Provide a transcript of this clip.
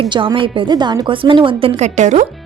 Jam అయిపోయింది, దానికోసమని వంతెన కట్టారు.